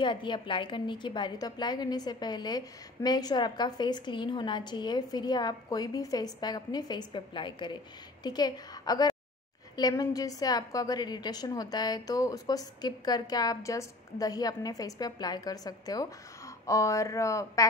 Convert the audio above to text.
आती है अप्लाई करने की बारी। तो अप्लाई करने से पहले मेक श्योर आपका फेस क्लीन होना चाहिए, फिर ही आप कोई भी फेस पैक अपने फेस पे अप्लाई करें, ठीक है। अगर लेमन जूस से आपको अगर इरिटेशन होता है तो उसको स्किप करके आप जस्ट दही अपने फेस पे अप्लाई कर सकते हो। और